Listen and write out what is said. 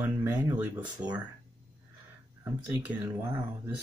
One manually before. I'm thinking, wow, this